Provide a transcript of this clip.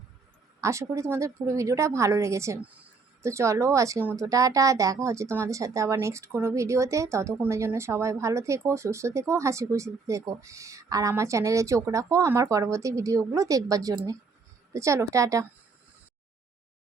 আশা করি তোমাদের পুরো ভিডিওটা ভালো লেগেছে। তো চলো আজকের মতো টাটা, দেখা হচ্ছে তোমাদের সাথে আবার নেক্সট কোনো ভিডিওতে। ততক্ষণের জন্য সবাই ভালো থেকো, সুস্থ থেকো, হাসি খুশিতে থেকো, আর আমার চ্যানেলে চোখ রাখো আমার পরবর্তী ভিডিওগুলো দেখবার জন্যে। তো চলো টাটা।